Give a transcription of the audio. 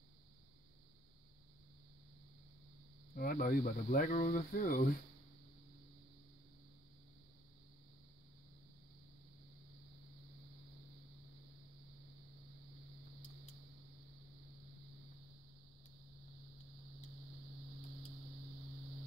Oh, I thought you about the Black Rose of Field.